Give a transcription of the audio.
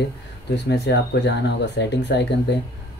तो इसमें से आपको जाना होगा सेटिंग्स आइकन पे।